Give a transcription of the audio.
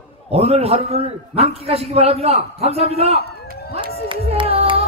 오늘 하루를 만끽하시기 바랍니다. 감사합니다. 박수 주세요.